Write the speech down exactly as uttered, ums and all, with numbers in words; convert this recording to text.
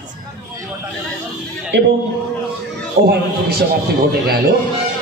এবং ওভারের পরিসমাপ্তি ঘটে গেল।